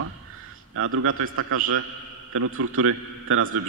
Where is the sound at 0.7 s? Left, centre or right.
Right.